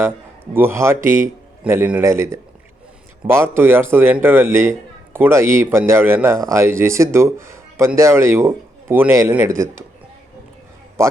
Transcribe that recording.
ಗುವಾಹಟಿನಲ್ಲಿ ನಡೆಯಲಿದೆ. ಭಾರತವು 2008ರಲ್ಲಿ ಕೂಡ ಈ ಪಂದ್ಯಾವಳಿಯನ್ನು ಆಯೋಜಿಸಿದ್ದು, ಪಂದ್ಯಾವಳಿಯು ಪುಣೆಯಲ್ಲಿ ನಡೆದಿತ್ತು.